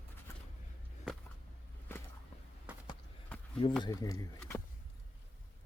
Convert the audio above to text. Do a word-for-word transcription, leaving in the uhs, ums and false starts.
이거 보세요. 이거.